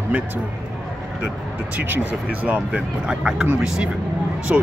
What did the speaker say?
Submit to the teachings of Islam then, but I couldn't receive it. So.